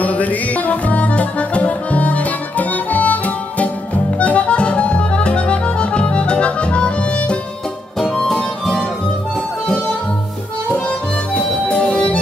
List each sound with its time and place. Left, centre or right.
0.0 s music: left
8.0 s music: centre
11.7 s music: left